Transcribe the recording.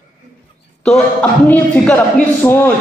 तो अपनी फिक्र, अपनी सोच।